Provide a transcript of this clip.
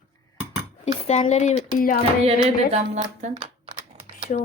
İsteyenler ilave Her yere de edebilir. damlattın. Bir şey.